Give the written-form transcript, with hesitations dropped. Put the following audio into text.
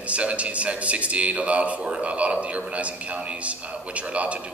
1768 allowed for a lot of the urbanizing counties, which are allowed to do